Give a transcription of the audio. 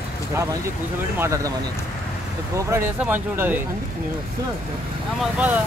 మంచి కూర్చోబెట్టి మాట్లాడదామని. కోఆపరేట్ చేస్తే మంచిగా ఉంటుంది. నేను వస్తున్నాను.